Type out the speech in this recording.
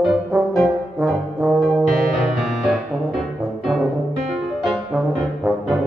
(no speech)